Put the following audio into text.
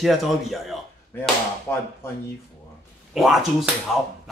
现在装比啊哟。没有啊，换衣服啊。哇，姿势好。